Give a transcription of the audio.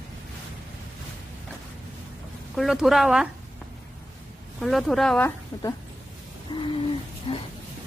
골로 돌아와. 골로 돌아와. 보다.